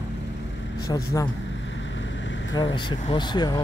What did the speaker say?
Sad znam. Treba da se kosi, a